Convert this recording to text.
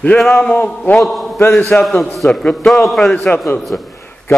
Жена му от 50-та църква, той от 50-та църква.